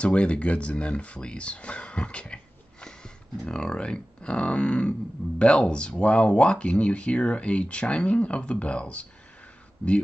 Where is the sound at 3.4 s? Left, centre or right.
Centre.